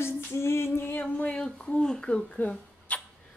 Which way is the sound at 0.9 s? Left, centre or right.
Left.